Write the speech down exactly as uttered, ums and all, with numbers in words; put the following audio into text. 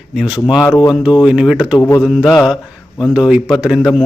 ನೀವು ಸುಮಾರು ಒಂದು ಇನ್ವರ್ಟರ್ ತೊಗೋಬೋದ್ರಿಂದ ಒಂದು ಇಪ್ಪತ್ತರಿಂದ.